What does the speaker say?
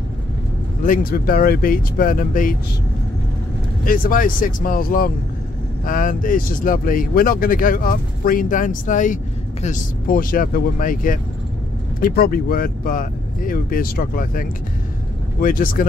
Linked with Berrow Beach, Burnham Beach. It's about 6 miles long and it's just lovely. We're not going to go up Brean Down today because poor Sherpa wouldn't make it. He probably would, but it would be a struggle, I think. We're just going